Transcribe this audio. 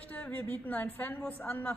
Wir bieten einen Fanbus an nach